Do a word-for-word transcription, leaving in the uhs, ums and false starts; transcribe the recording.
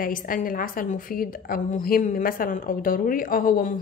يسألني العسل مفيد أو مهم مثلا أو ضروري، آه هو مهم.